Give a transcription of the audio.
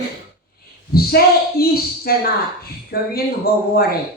Все істина, що він говорить.